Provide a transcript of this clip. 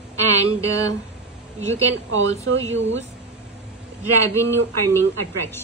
And you can also use revenue earning attraction.